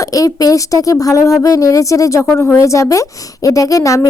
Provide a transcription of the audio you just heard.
এই পেস্টটাকে ভালোভাবে নেড়েচেড়ে যখন হয়ে যাবে এটাকে নামিয়ে।